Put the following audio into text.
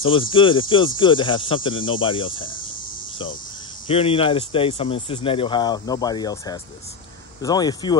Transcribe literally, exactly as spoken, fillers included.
So it's good. It feels good to have something that nobody else has. So here in the United States, I'm in Cincinnati, Ohio. Nobody else has this. There's only a few.